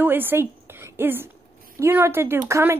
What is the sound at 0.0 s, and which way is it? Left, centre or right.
A woman's voice, right.